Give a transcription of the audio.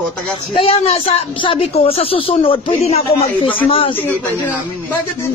Kaya nga, sabi ko, sa susunod, pwede na ako mag-face mask. Tikitan niya namin eh. Bakit?